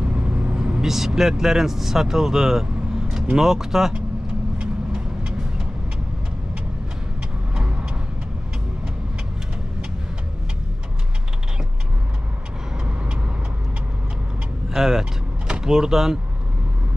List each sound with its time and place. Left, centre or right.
0.0 s vehicle: right
0.8 s speech: centre
4.6 s vehicle: right
12.8 s vehicle: right
14.7 s vehicle: centre
15.5 s speech: centre